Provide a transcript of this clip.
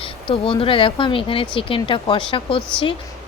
তো বন্ধুরা দেখো, আমি এখানে চিকেনটা কষা করছি।